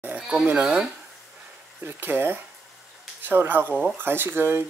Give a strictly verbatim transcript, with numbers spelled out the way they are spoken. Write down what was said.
네, 꼬미는 이렇게 샤워를 하고 간식을.